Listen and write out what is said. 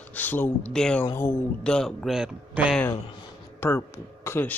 Slow down, hold up, grab a pound. Purple Kush.